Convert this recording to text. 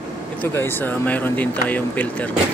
Ito guys, mayroon din tayong filter dito.